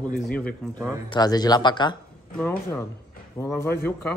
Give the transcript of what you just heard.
Rolezinho, ver como tá. Trazer de lá pra cá? Não, viado. Vamos lá, vai ver o carro.